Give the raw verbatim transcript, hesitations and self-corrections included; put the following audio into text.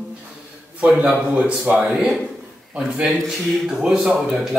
Von Labor zwei und wenn t größer oder gleich